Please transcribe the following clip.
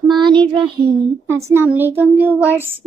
Rahim. Assalamu alaikum viewers.